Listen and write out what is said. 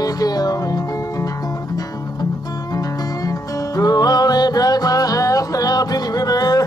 Kill me. Go on and drag my ass down to the river.